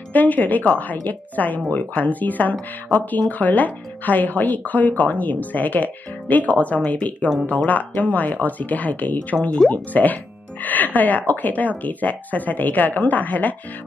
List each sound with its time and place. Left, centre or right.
0.1 s speech: left